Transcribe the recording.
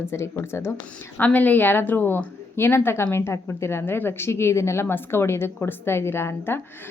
ಒಂದ್ಸರಿ ಕೊಡಿಸೋದು. ಆಮೇಲೆ ಯಾರಾದರೂ ಏನಂತ ಕಮೆಂಟ್ ಹಾಕ್ಬಿಡ್ತೀರಾ ಅಂದರೆ, ರಕ್ಷಿಗೆ ಇದನ್ನೆಲ್ಲ ಮಸ್ಕ ಹೊಡೆಯೋದಕ್ಕೆ ಕೊಡಿಸ್ತಾ ಇದ್ದೀರಾ ಅಂತ.